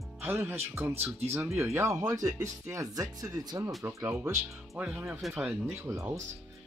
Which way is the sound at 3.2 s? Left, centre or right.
Right.